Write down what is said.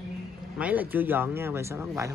Máy là chưa dọn nha, về sau bán vậy.